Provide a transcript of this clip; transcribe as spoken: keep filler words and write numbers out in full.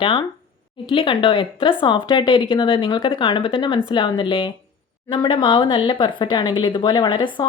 ഇഡ്ഡലി കണ്ടോ, എത്ര സോഫ്റ്റ് ആയിട്ടാണ് ഇരിക്കുന്നത്. നിങ്ങൾക്കത് കാണുമ്പോൾ തന്നെ മനസ്സിലാവുന്നില്ലേ? നമ്മുടെ മാവ് നല്ല പെർഫെക്റ്റ് ആണെങ്കിൽ ഇതുപോലെ വളരെ.